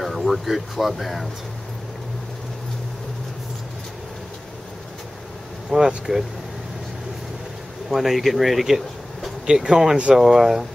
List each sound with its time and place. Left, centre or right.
0.0 s speech: centre
5.7 s speech: centre
7.9 s speech: centre
9.5 s speech: right
10.1 s speech: centre